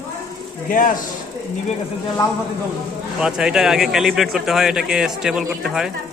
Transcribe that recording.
Gas নিভে গেছে, যে লাল বাতি জ্বলবে। ও আচ্ছা, এটা আগে ক্যালিব্রেট করতে হয়, এটাকে স্টেবল করতে হয়।